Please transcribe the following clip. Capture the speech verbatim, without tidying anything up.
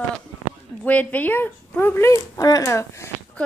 Weird video, probably? I don't know.